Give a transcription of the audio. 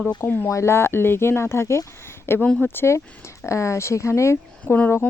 রকম ময়লা লেগে না থাকে এবং হচ্ছে সেখানে কোনো রকম।